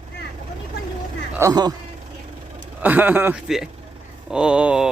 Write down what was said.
ค่ะก็บ่มีคนอยู่ค่ะ โอ้ แต่เสียง เสียโอ้